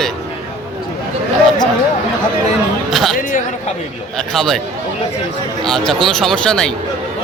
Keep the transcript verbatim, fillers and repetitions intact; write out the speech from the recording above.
আচ্ছা, খাবে। আচ্ছা, কোনো সমস্যা নাই।